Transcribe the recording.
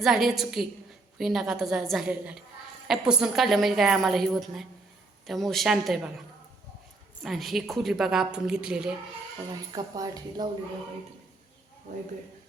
झाली आहे चुकी होईना का आता? झाले झाले काय पुसून काढलं म्हणजे काय आम्हाला ही होत नाही, त्यामुळं शांत आहे बघा. आणि ही खोली बघा आपण घेतलेली आहे बघा. ही कपाट ही लावलेली आहे इथं. वय बेड.